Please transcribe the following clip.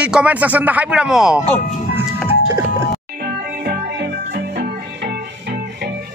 Comment section ꯗ ꯍꯥꯏꯕꯤꯔꯝꯃꯣ꯫